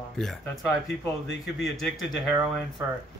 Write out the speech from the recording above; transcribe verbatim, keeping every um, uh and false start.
Yeah. That's why people, they could be addicted to heroin for.